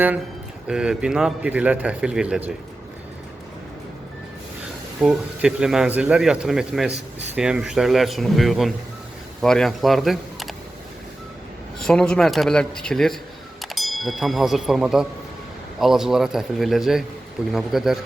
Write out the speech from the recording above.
Bina bir ilə təhvil veriləcək. Bu tipli mənzillər yatırım etmək istəyən müştərilər üçün uyğun variantlardır. Sonuncu mərtəbələr tikilir və tam hazır formada alıcılara təhvil veriləcək. Bu günə bu qədər.